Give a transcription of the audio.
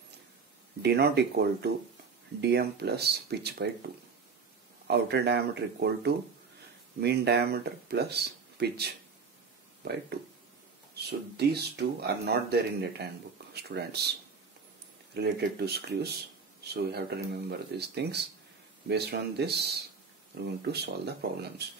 D naught equal to dm plus pitch by 2. Outer diameter equal to mean diameter plus pitch by 2. So these two are not there in data handbook, students, related to screws. So we have to remember these things. Based on this, we're going to solve the problems.